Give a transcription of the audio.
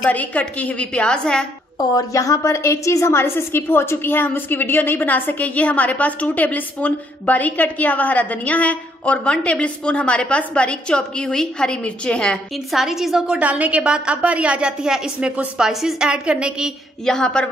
बारीक कट की हुई प्याज है। और यहाँ पर एक चीज़ हमारे से स्किप हो चुकी है, हम उसकी वीडियो नहीं बना सके। ये हमारे पास 2 टेबलस्पून बारीक कट किया हुआ हरा धनिया है और 1 टेबलस्पून हमारे पास बारीक चॉप की हुई हरी मिर्चें हैं। इन सारी चीज़ों को डालने के बाद अब बारी आ जाती है इसमें कुछ स्पाइसेस ऐड करने की। यहाँ पर।